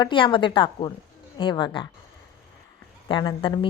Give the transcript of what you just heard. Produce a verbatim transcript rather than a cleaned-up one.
यामध्ये टाकून हे बघा. त्यानंतर मी.